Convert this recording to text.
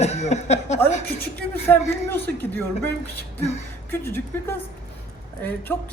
Diyor. Ay küçüklüğümü sen bilmiyorsun ki diyorum. Benim küçüklüğüm küçücük bir kız. Çok.